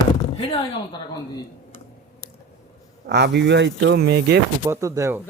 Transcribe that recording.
হেডা হয় কেমন তারা কোন দি? অবিবাহিত মেঘে ফুফাতো দেওর।